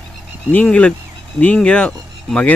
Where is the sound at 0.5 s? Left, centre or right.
Centre.